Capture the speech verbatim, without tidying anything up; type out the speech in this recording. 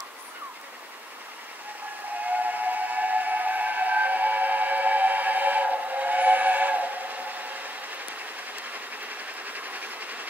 (no speech)